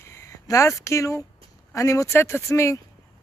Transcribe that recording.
ואז כאילו, אני מוצאת את עצמי.